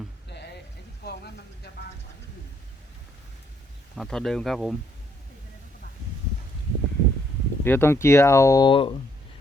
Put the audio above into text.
แต่ไอ้ที่กองนั้นมันจะบางกว่านิดหนึ่ง มาเท่าเดิมครับผม เดี๋ยวต้องเจียเอา